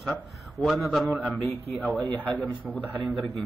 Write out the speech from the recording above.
ونقدر نقول أمريكي أو اي حاجة مش موجودة حاليا غير الجنسية.